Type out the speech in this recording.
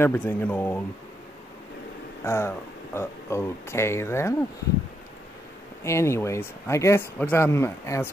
Everything and all. Okay then. Anyways, I guess looks like I'm as.